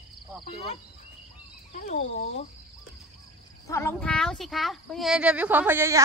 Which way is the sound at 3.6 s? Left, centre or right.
Centre.